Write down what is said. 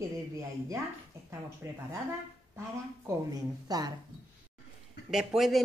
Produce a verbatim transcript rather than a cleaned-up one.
Que desde ahí ya estamos preparadas para comenzar. Después de